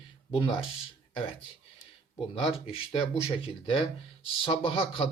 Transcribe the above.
Bunlar, evet. Bunlar işte bu şekilde sabaha kadar.